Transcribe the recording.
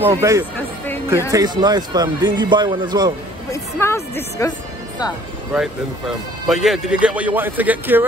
On vape. Disgusting, Because it tastes nice, fam. Didn't you buy one as well? But it smells disgusting. Stop. Right then, fam. But yeah, did you get what you wanted to get, Kira?